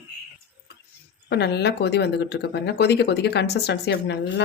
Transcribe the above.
இப்போ நல்லா கொதி வந்துக்கிட்டு இருக்கு பாருங்கள். கொதிக்க கொதிக்க கன்சிஸ்டன்சி அப்படி நல்லா.